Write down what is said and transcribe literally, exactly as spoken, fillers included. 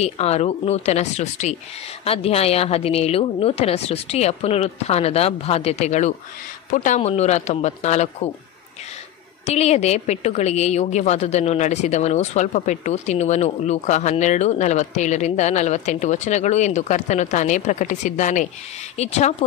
ಆರು ನೂತನ ಸೃಷ್ಟಿ, ಅಧ್ಯಾಯ ಹದಿನೇಳು, ನೂತನ ಸೃಷ್ಟಿಯ ಪುನರುತ್ಥಾನದ ಬಾಧ್ಯತೆಗಳು, ಪುಟ ಮುನ್ನೂರ ತೊಂಬತ್ನಾಲ್ಕು. ತಿಳಿಯದೆ ಪೆಟ್ಟುಗಳಿಗೆ ಯೋಗ್ಯವಾದುದನ್ನು ನಡೆಸಿದವನು ಸ್ವಲ್ಪ ಪೆಟ್ಟು ತಿನ್ನುವನು. ಲೂಕ ಹನ್ನೆರಡು ನಲವತ್ತೇಳರಿಂದ ನಲವತ್ತೆಂಟು ವಚನಗಳು ಎಂದು ಕರ್ತನು ತಾನೇ ಪ್ರಕಟಿಸಿದ್ದಾನೆ. ಇಚ್ಛಾಪೂರ್ವಕ.